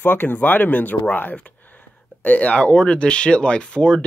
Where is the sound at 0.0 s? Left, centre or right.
Left.